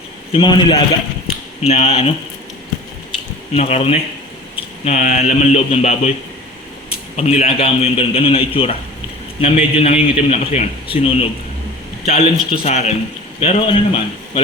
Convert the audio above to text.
Yung mga nilaga na ano, na karne, na laman loob ng baboy. Pag nilaga mo yung ganun, ganun na itsura. Na medyo nangingitim lang kasi yan, sinunog. Challenge to sa akin. Pero ano naman, wala.